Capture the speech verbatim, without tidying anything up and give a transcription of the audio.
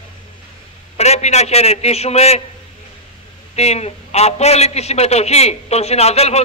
Πρέπει να χαιρετήσουμε την απόλυτη συμμετοχή των συναδέλφων.